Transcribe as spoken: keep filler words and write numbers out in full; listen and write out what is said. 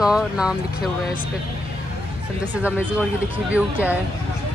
नाम लिखे हुए हैं इस पर। This is amazing. और ये देखिए व्यू क्या है।